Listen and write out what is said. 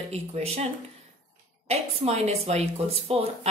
Equation x minus y equals 4.